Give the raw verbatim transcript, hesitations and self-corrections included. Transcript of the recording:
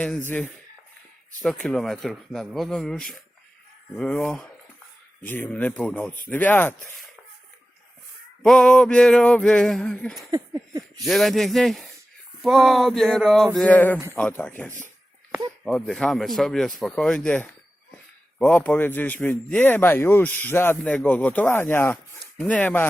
Między sto kilometrów nad wodą już było zimny północny wiatr. Pobierowie. Gdzie najpiękniej? Pobierowie. O tak jest. Oddychamy sobie spokojnie, bo powiedzieliśmy, nie ma już żadnego gotowania, nie ma.